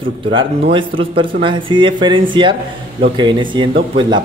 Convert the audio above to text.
Estructurar nuestros personajes y diferenciar lo que viene siendo pues la